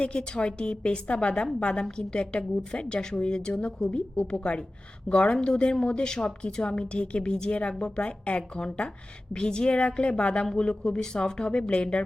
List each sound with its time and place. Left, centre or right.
0.0 s a woman's voice: left